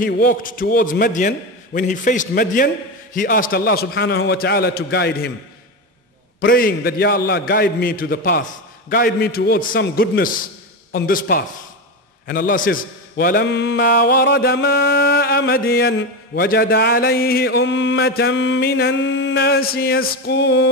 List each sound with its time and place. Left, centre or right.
0.0 s a man's voice: left
6.4 s a man's voice: left